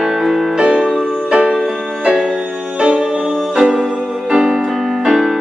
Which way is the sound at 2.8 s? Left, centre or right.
Right.